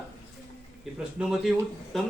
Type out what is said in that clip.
એ પ્રશ્નોમાંથી હું તમને.